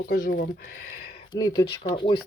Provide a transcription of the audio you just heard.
Покажу вам ниточка ось.